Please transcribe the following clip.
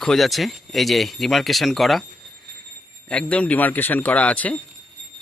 খোঁজ আছে। এই যে ডিমার্কেশন করা, একদম ডিমার্কেশন করা আছে।